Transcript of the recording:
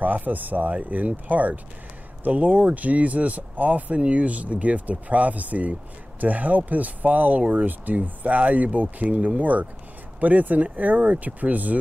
Prophesy in part. The Lord Jesus often used the gift of prophecy to help his followers do valuable kingdom work. But it's an error to presume